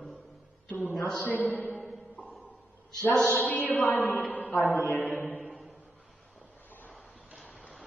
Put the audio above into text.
Tu na zemi zaspievali anjeli.